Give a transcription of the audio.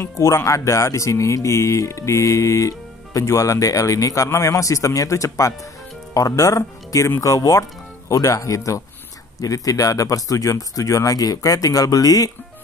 Kurang ada di sini di penjualan DL ini karena memang sistemnya itu cepat. Order, kirim ke Word, udah gitu. Jadi tidak ada persetujuan-persetujuan lagi. Oke, tinggal beli.